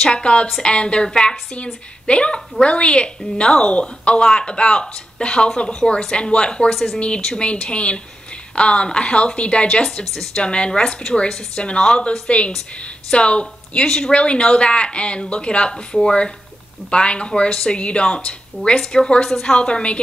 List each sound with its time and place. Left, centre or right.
0.1 s speech: left
6.7 s speech: centre
7.6 s speech: left
13.8 s speech: centre
14.1 s speech: left
15.7 s speech: centre